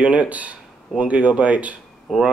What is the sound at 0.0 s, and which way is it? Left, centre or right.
Speech, right.